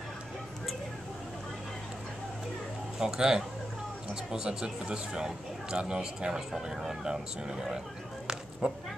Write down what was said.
Okay, I suppose that's it for this film. God knows the camera's probably going to run down soon anyway. Whoop.